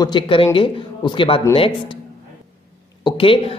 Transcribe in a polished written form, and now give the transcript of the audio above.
Check करेंगे, उसके बाद नेक्स्ट, ओके।